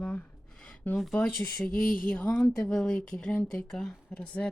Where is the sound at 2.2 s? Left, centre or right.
Left.